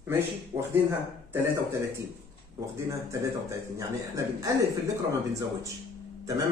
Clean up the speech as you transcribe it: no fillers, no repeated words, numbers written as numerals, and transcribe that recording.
ماشي، واخدينها 33، واخدينها 33، يعني إحنا بنقلل في الليكرا ما بنزودش. تمام.